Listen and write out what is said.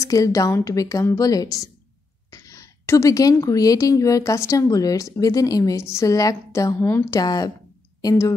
Scaled down to become bullets. To begin creating your custom bullets within Immich, select the Home tab in the